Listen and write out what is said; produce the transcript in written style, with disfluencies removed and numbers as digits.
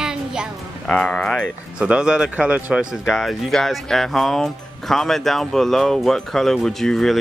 And yellow. All right. So those are the color choices, guys. You guys at home, comment down below what color would you really